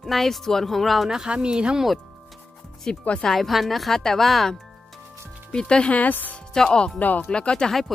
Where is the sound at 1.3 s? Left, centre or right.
Centre.